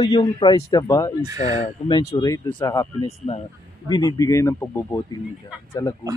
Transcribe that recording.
Yung price na ba is commensurate doon sa happiness na binibigay ng pagbo-boating mo dyan sa Laguna?